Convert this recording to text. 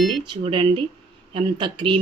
చూడండి ఎంత క్రీమ్.